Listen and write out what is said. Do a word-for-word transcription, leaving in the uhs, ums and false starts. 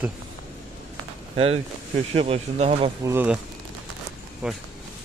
Her köşe başında, ha bak burada da. Bak.